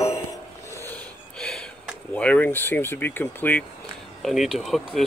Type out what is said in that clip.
Wiring seems to be complete. I need to hook this.